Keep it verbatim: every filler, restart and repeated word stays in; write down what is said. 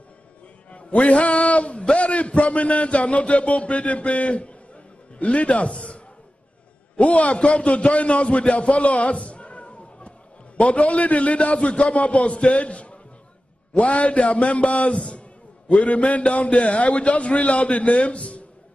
We have very prominent and notable P D P leaders who have come to join us with their followers, but only the leaders will come up on stage while their members will remain down there. I will just reel out the names.